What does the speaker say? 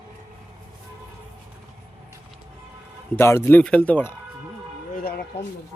দার্জিলিং ফেলতে পারা। কম।